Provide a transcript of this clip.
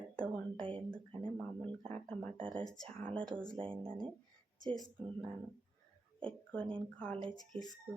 పెద్ద వంట ఎందుకని మామూలుగా టమాటా రైస్ చాలా రోజులైందని చేసుకుంటున్నాను. ఎక్కువ నేను కాలేజ్కి, స్కూల్.